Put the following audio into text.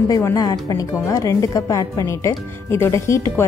By ஒன்னாக add பண்ணிக்கோங்க. 2 cup add பண்ணிவிட்டு இதோட ஹீட்டு.